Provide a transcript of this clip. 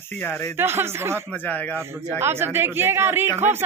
आ रही तो बहुत मजा आएगा, आप लोग आप सब देखिएगा रील खूब।